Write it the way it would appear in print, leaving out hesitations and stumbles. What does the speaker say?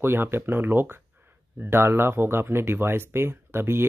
को यहाँ पे अपना लॉक डालना होगा अपने डिवाइस पे, तभी ये।